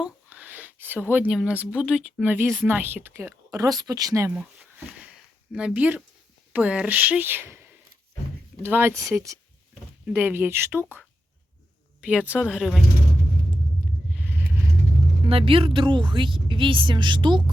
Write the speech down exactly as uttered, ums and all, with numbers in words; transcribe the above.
Сьогодні в нас будуть нові знахідки. Розпочнемо. Набір перший, двадцять дев'ять штук, п'ятсот гривень. Набір другий, вісім штук.